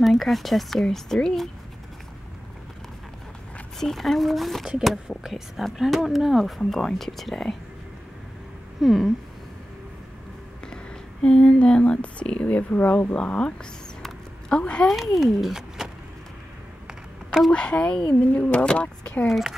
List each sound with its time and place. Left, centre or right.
0.0 s speech: centre
3.8 s speech: centre
6.6 s speech: centre
8.8 s speech: centre
11.2 s speech: left
14.9 s speech: centre
17.5 s speech: left